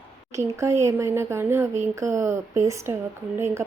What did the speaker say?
ఇంకా ఏమైనా కానీ అవి ఇంకా పేస్ట్ అవ్వకుండా ఇంకా.